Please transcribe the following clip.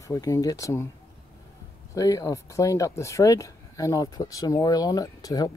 If we can get some, see, I've cleaned up the thread and I've put some oil on it to help